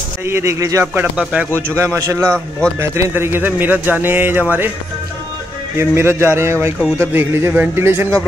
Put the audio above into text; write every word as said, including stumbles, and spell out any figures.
ये देख लीजिए आपका डब्बा पैक हो चुका है माशाल्लाह, बहुत बेहतरीन तरीके से। मिरज जाने हैं ये हमारे, ये मिरज जा रहे हैं भाई कबूतर, देख लीजिए। वेंटिलेशन का।